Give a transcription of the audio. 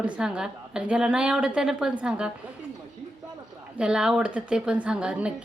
सांगा आणि ज्याला नाही आवडत त्याला पण सांगा, ज्याला आवडतं ते पण सांगा नक्की.